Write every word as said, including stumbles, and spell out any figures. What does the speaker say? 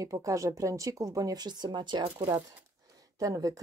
Pokażę pręcików, bo nie wszyscy macie akurat ten wykres.